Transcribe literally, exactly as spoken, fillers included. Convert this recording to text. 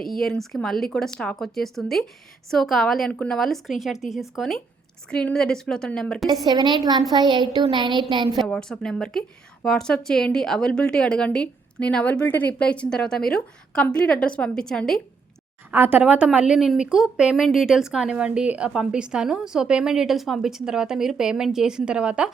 Year రింగ్స్కి మళ్ళీ కూడా stock వచ్చేస్తుంది. సో కావాలి అనుకున్న వాళ్ళు స్క్రీన్ షాట్ తీసేసుకొని స్క్రీన్ మీద డిస్ప్లే అవుతున్న నెంబర్కి Seven eight one five eight two nine eight nine five WhatsApp నెంబర్కి వాట్సాప్ చేయండి. అవైలబిలిటీ అడగండి. నేను అవైలబిలిటీ రిప్లై ఇచ్చిన తర్వాత మీరు కంప్లీట్ అడ్రస్ పంపించండి. ఆ తర్వాత మళ్ళీ నేను మీకు పేమెంట్ డీటెయిల్స్ కానివ్వండి ఆ, పంపిస్తాను. So payment details పంపించిన తర్వాత మీరు పేమెంట్ చేసిన తర్వాత.